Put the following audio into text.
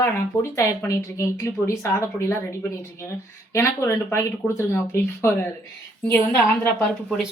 நான் பொடி தயார் பண்ணிகிட்ருக்கேன், இட்லி பொடி சாத பொடியெலாம் ரெடி பண்ணிகிட்ருக்கேன், எனக்கு ஒரு 2 பாக்கெட் கொடுத்துருங்க அப்படின்னு போகிறாரு. இங்கே வந்து ஆந்திரா பருப்பு பொடி.